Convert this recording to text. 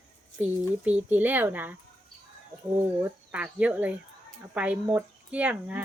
ปี๋ตี้แล้วนะ โอ้โห ตากเยอะเลย เอาไปหมดเกลี้ยงนะ